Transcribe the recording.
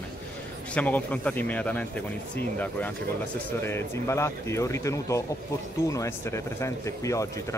Ci siamo confrontati immediatamente con il sindaco e anche con l'assessore Zimbalatti e ho ritenuto opportuno essere presente qui oggi tra